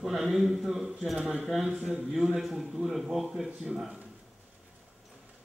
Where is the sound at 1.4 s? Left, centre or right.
Centre.